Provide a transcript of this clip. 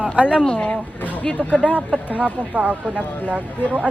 Alam mo, dito ka dapat kahapon pa ako nag-vlog. Pero